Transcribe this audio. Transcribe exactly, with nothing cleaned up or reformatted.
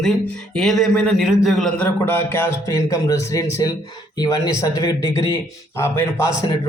ఏదేమైనా నిరుద్యోగులందరూ కూడా caste, income, residential ఇవన్నీ సర్టిఫికేట్, డిగ్రీ ఆ పైన పాస్ అయినటువంటి.